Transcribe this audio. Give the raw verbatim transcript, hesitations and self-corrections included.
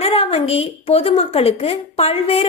கனரா வங்கி பொதுமக்களுக்கு பல்வேறு.